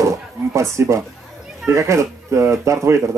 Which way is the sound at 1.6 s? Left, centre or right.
Right.